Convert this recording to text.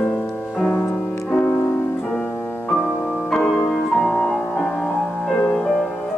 (no speech)